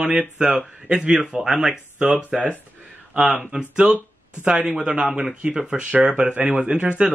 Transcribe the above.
it, so it's beautiful. I'm like so obsessed. I'm still deciding whether or not I'm going to keep it for sure, but if anyone's interested,